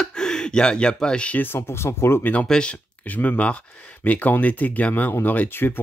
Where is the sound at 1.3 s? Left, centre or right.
Left.